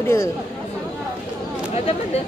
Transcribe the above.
Dia.